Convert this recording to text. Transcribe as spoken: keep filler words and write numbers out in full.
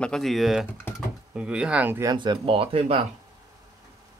Là có gì gửi hàng thì em sẽ bỏ thêm vào.